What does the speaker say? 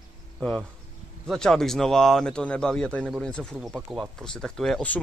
Začal bych znova, ale mě to nebaví a tady nebudu něco furt opakovat. Prostě tak to je 8.